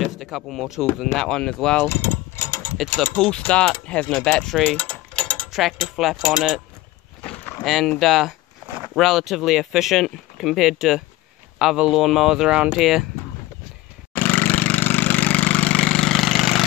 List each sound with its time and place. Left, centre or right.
0.0 s speech: centre
1.9 s mechanisms: left
3.0 s speech: centre
4.7 s mechanisms: centre
5.5 s speech: centre
7.6 s speech: centre
11.5 s speech: centre
14.1 s a sound: left; by 16.6 s centre